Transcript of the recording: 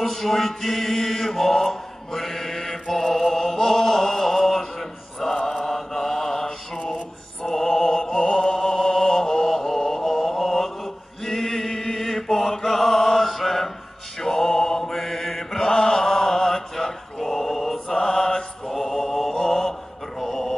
Душу й тіло ми положим за нашу свободу і покажем, що ми браття козацького роду.